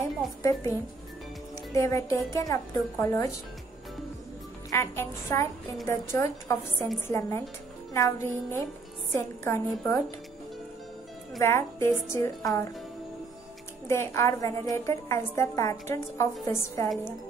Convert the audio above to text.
Time of Pepin, they were taken up to Cologne and enshrined in the Church of St. Clement, now renamed St. Cunibert, where they still are. They are venerated as the patrons of Westphalia.